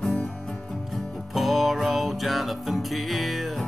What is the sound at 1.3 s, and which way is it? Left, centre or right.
Music, centre.